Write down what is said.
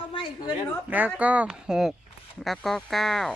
แล้วก็6แล้วก็9